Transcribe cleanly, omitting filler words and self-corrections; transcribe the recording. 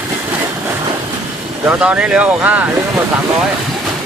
เดี๋ยวตอนนี้เหลือ65เหลือทั้งหมด300